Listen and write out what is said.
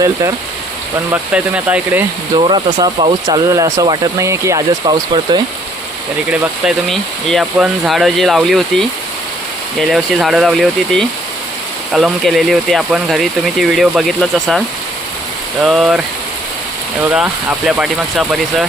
तर पण बघताय तुम्ही आता इकडे जोरात असा पाऊस चालू झाला, असं वाटत नाही आहे की आजच पाऊस पडतोय. तर इकडे बघताय तुम्ही, ही आपण झाडं जी लावली होती गेल्या वर्षी, झाडं लावली होती, ती कलम केलेली होती आपण घरी, तुम्ही ती व्हिडिओ बघितलंच असाल. तर हे बघा आपल्या पाठीमागचा परिसर.